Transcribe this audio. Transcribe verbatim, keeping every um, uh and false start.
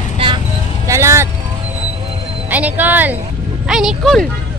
Ta, Charlotte. Ay, Nicole. Ay, Nicole.